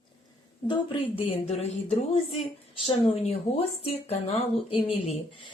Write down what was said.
Добрий день, дорогі друзі, шановні гості каналу Емілі.